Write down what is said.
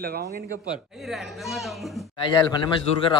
लगाऊंगे इनके ऊपर। Guys alpha ने मजदूर कर।